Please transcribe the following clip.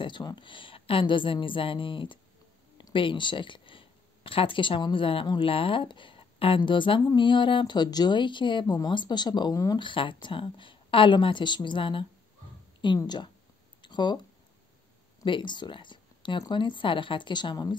تون اندازه می‌زنید به این شکل. خط کشمو می‌ذارم اون لب، اندازمو میارم تا جایی که مماس باشه با اون خطم، علامتش می‌زنم اینجا. خب به این صورت نگاه کنید، سر خط کشمو.